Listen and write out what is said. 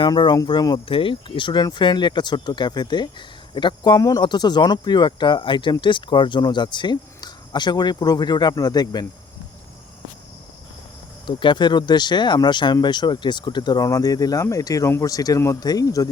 আমরা রংপুরের মধ্যেই স্টুডেন্ট ফ্রেন্ডলি একটা ছোট্ট ক্যাফেতে এটা কমন অথচ জনপ্রিয় একটা আইটেম টেস্ট করার জন্য যাচ্ছি। আশা করি পুরো ভিডিওটা আপনারা দেখবেন। তো ক্যাফের উদ্দেশ্যে আমরা শামীম ভাই সহ একটি স্কুটিতে রওনা দিয়ে দিলাম। এটি রংপুর সিটির মধ্যেই। যদি